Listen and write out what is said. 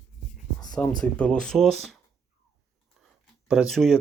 Сам цей пилосос працює.